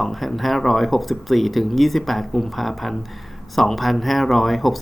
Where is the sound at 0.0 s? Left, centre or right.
Centre.